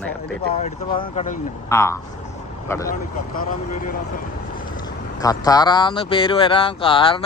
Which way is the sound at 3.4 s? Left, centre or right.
Left.